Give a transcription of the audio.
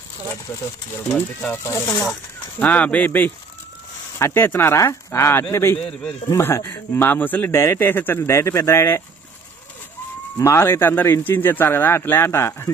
బెయ్ బెయ్ అట్టే వచ్చినారా? అట్నే బెయ్. మా ముసలి డైరెక్ట్ వేసేచ్చాను, డైరెక్ట్ పెద్దరాడే. మామూలు అయితే అందరూ ఇంచి ఇంచి వచ్చారు కదా, అట్లే అంట.